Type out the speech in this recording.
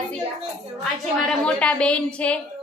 આ છે મારા મોટા બેન છે.